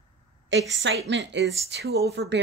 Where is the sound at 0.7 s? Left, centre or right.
Right.